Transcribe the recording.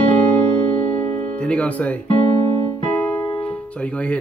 Then they're gonna say, so you're gonna hear.